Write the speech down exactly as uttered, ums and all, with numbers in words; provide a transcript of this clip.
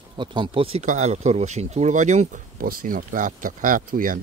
Ott van Poszika, állatorvosin túl vagyunk. Poszinot láttak hátulján.